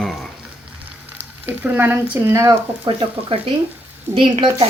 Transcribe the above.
ఇప్పుడు మనం చిన్నగా ఒక్కొక్కటి ఒక్కొక్కటి దీంట్లో.